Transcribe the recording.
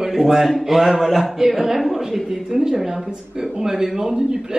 Ouais, voilà. Et vraiment, j'ai été étonnée, j'avais l'impression qu'on m'avait vendu du plastique.